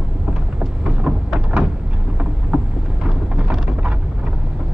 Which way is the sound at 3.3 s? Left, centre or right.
Right.